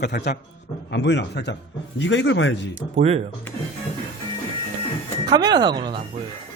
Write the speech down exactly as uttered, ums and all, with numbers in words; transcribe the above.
살짝 안 보이나? 살짝. 네가 이걸 봐야지. 보여요. 카메라상으로는 안 보여요.